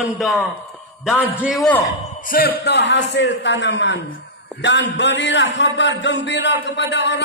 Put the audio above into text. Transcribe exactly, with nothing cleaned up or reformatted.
Benda dan jiwa serta hasil tanaman. Dan berilah khabar gembira kepada orang.